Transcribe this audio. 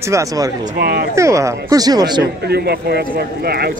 تباع تبارك الله. تبارك. ايوا كلشي مرشوم. اليوم أخويا تبارك الله عاود.